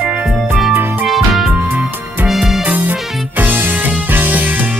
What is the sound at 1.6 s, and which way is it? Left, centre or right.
Music, right.